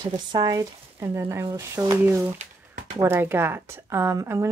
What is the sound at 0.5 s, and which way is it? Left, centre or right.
Speech, right.